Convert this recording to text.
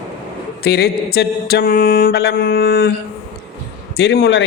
திருச்சிற்றம்பலம். திருமூலரை.